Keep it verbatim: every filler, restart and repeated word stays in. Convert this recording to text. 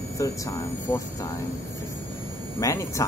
third time, fourth time, fifth, many times.